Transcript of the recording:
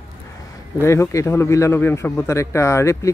যাই হোক, এটা হলো ভিলানোভিয়ান সভ্যতার একটা রেপ্লিকা।